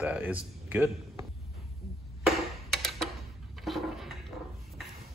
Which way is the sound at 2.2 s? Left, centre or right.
Centre.